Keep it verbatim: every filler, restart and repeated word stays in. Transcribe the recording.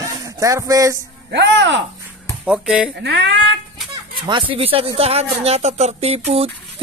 Servis. Yo. Oke. Enak. Masih bisa ditahan, ternyata tertipu.